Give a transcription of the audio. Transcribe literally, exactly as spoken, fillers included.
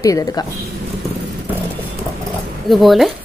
ചെയ്തെടുക്കാം. ഇതുപോലെ.